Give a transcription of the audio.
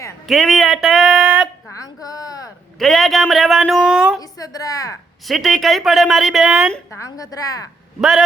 કેવી અટક? ઘાંઘર. કયા ગામ રહેવાનું? ઈસદરા. સિટી કઈ પડે મારી બેન? ધાંગધ્રા. બરોબર.